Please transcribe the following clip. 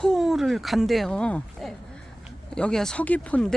포를 간대요. 여기가 서귀포인데.